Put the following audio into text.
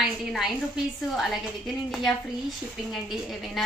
99 rupees. అలాగే with in India free shipping అండి. ఏవైనా.